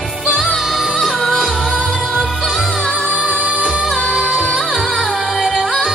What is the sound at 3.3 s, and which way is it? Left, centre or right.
Music, right.